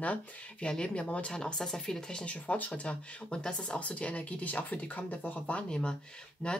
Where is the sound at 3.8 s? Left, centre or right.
Left.